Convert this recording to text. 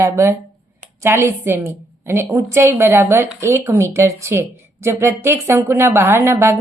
બરાબર 40 સેમી અને ઊંચાઈ બરાબર 1 મીટર છે. જો પ્રત્યેક શંકુના બહારના ભાગ.